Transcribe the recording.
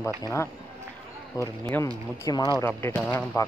பார்த்தீங்கன்னா ஒரு மிக முக்கியமான ஒரு அப்டேட்டாக தான் பார்க்க.